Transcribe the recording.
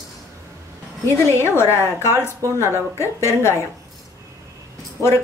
இதுலேயே ஒரு 1/4 ஸ்பூன் அளவுக்கு பெருங்காயம், ஒரு